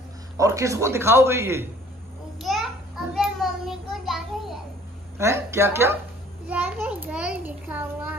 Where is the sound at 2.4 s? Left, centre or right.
Centre.